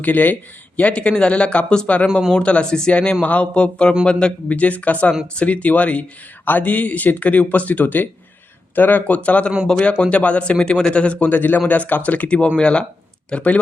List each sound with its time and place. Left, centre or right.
0.0 s speech: left
11.3 s speech: left